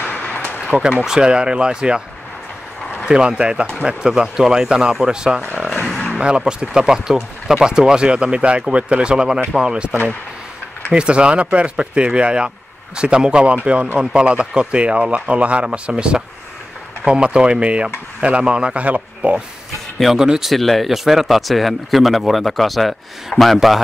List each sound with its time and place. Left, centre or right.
0.0 s a sound: left
1.0 s speech: centre
3.1 s speech: centre
20.2 s speech: centre
20.5 s speech: centre